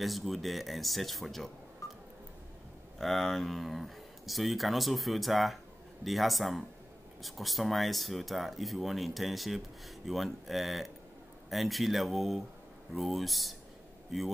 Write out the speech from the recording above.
Just go there and search for job. So you can also filter. They have some customized filter. If you want internship, you want entry level roles, you